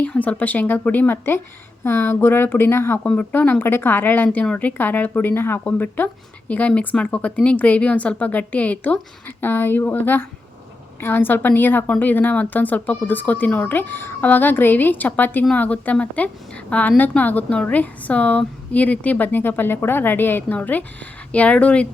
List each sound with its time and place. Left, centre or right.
0.0 s a woman's voice: centre
3.0 s a woman's voice: centre